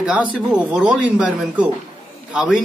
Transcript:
गासिबो अभारअल इनभाइरनमेन्टखौ थाबैनो।